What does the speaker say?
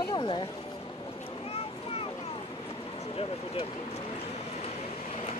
Dole. Pójdziemy, pójdziemy.